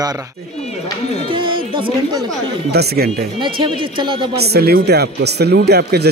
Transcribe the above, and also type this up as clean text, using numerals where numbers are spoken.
मुझे 10 घंटे लगते हैं। 10 घंटे। मैं 6 बजे चला था। सल्यूट है आपको, सल्यूट है आपके।